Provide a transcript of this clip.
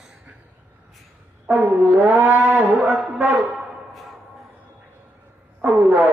আল্লাহু আকবার। আল্লাহ।